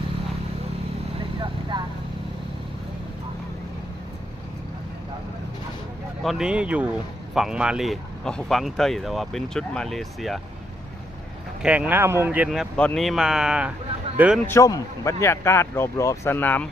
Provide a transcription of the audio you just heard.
ตอนนี้อยู่ฝั่งมาเลอ๋อฝั่งไทยแต่ว่าเป็นชุดมาเลเซีย แข่ง5 โมงเย็นครับ ตอนนี้มาเดินชมบรรยากาศรอบๆสนาม